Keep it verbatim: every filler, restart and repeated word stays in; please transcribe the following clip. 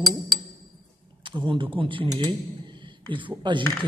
Avant de continuer, il faut agiter.